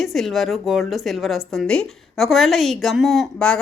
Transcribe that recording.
Silver, gold, silver వస్తుంది. ఒకవేళ ఈ గమ్ము బాగా